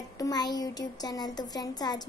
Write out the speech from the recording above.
To my YouTube channel. तो friends, आज